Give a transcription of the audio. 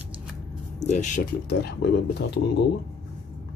ده الشكل بتاع الحبيبات بتاعته من جوه.